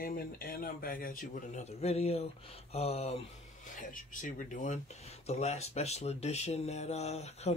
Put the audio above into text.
And I'm back at you with another video. As you see, we're doing the last special edition that